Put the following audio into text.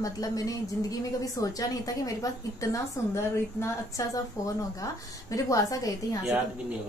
मतलब मैंने जिंदगी में कभी सोचा नहीं था कि मेरे पास इतना सुंदर और इतना अच्छा सा फोन होगा। मेरे बुआसा गए थे यहाँ से, याद भी नहीं होगा।